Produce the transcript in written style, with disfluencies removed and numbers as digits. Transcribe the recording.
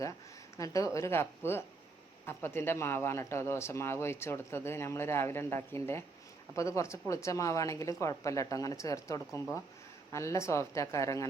എന്നിട്ട് ഒരു കപ്പ് അപ്പത്തിന്റെ മാവാണ് കേട്ടോ, ദോശമാവ് ഒഴിച്ച് കൊടുത്തത് നമ്മൾ രാവിലെ ഉണ്ടാക്കിയതിന്റെ. അപ്പോൾ അത് കുറച്ച് പുളിച്ച മാവാണെങ്കിലും കുഴപ്പമില്ല കേട്ടോ. അങ്ങനെ ചേർത്ത് കൊടുക്കുമ്പോൾ നല്ല സോഫ്റ്റാക്കാരം. അങ്ങനെ.